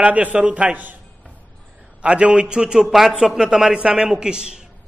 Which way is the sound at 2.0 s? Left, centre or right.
Centre.